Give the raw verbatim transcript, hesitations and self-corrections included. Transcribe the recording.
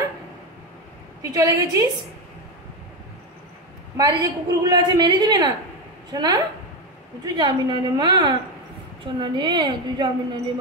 তুই চলে গেছিস, বাইরে যে কুকুরগুলো আছে মেরে দিবে না সোনা? তুই যাবি না রে মা, সোনা রে, তুই যাবি না রে।